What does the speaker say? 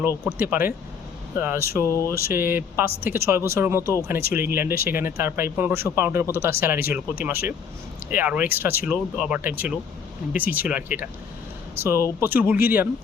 করতে পারে। সো সে 5 থেকে 6 বছরের মতো ওখানে ছিল ইংল্যান্ডে। সেখানে তার প্রায় 1500 পাউন্ডের মতো তার স্যালারি ছিল প্রতি মাসে। আরও এক্সট্রা ছিল, ওভার টাইম ছিল, বেসিক ছিল আর কি এটা। সো প্রচুর বুলগেরিয়ান।